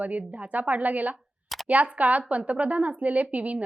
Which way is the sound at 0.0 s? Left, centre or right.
Right.